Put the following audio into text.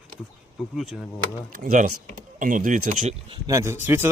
Включене було, так? Зараз. А ну, дивіться, чи. Гляньте, світиться.